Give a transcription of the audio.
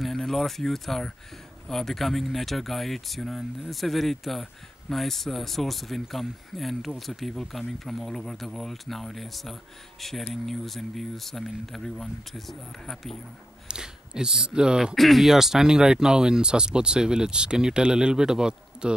And a lot of youth are becoming nature guides, you know, and it's a very nice source of income, and also people coming from all over the world nowadays sharing news and views. I mean, everyone is happy, you know. We are standing right now in Saspotse village. Can you tell a little bit about the